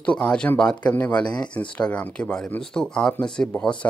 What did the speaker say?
तो आज हम बात करने वाले हैं इंस्टाग्राम के बारे में। दोस्तों आप में से बहुत सारे